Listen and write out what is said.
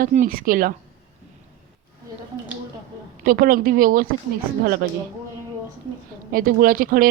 Mix केला. तो पण अगदी व्यवस्थित मिक्स झाला पाहिजे, नाही तर गुळाचे खडे.